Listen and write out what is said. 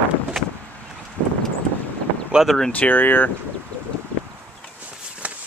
Leather interior.